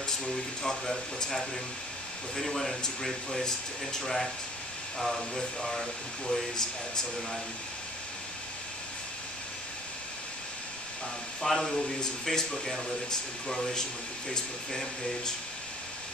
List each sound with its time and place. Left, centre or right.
0.2 s speech: centre
11.4 s speech: centre
11.7 s speech: centre